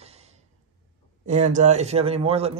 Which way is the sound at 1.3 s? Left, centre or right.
Right.